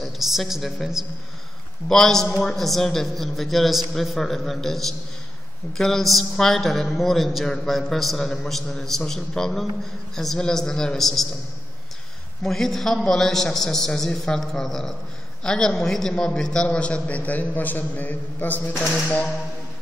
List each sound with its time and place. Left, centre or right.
0.0 s a man's voice: centre
12.4 s a man's voice: centre; by 19.2 s left